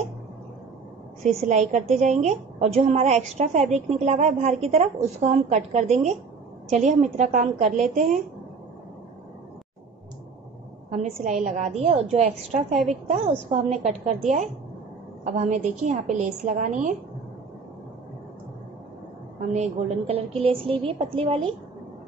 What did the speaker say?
फिर सिलाई करते जाएंगे और जो हमारा एक्स्ट्रा फैब्रिक निकला हुआ है बाहर की तरफ उसको हम कट कर देंगे। चलिए हम इतना काम कर लेते हैं। हमने सिलाई लगा दी है और जो एक्स्ट्रा फैब्रिक था उसको हमने कट कर दिया है। अब हमें देखिए यहाँ पे लेस लगानी है। हमने गोल्डन कलर की लेस ली हुई है, पतली वाली।